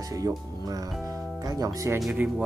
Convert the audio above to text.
Sử dụng các dòng xe như Dream.